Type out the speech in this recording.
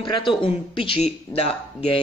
Comprato un PC da